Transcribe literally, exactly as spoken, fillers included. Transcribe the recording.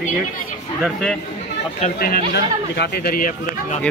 Gate इधर से। अब चलते हैं अंदर, दिखाते इधर ही है पूरा किला।